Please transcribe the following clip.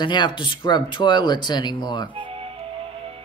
Have to scrub toilets anymore.